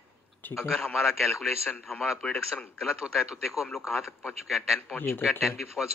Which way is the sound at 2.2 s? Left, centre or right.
Left.